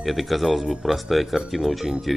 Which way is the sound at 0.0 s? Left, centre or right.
Centre.